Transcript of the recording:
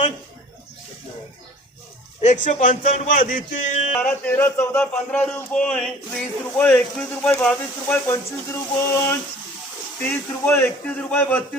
155 रुपये आदिती. 12, 13, 14, 15 रुपये, 20 रुपये, 21 रुपये, 22 रुपये, 25 रुपये, 30 रुपये, 31 रुपये, 32.